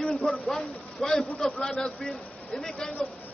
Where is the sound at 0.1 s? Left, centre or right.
Centre.